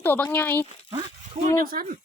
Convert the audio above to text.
ตัวบักใหญ่ ฮะ คือว่าจังซั่น